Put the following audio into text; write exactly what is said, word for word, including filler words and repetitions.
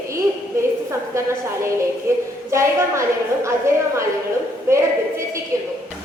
ഈ വേസ്റ്റ് സംസ്കരണശാലയിലേക്ക് ജൈവ മാലിന്യങ്ങളും അജൈവ മാലിന്യങ്ങളും വേർതിരിച്ചെത്തിക്കുന്നു.